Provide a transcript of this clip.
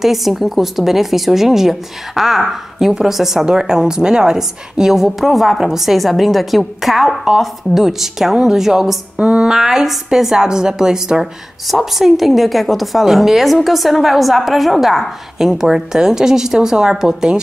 Em custo-benefício hoje em dia. Ah, e o processador é um dos melhores. E eu vou provar para vocês abrindo aqui o Call of Duty, que é um dos jogos mais pesados da Play Store, só para você entender o que é que eu tô falando. E mesmo que você não vai usar para jogar, é importante a gente ter um celular potente.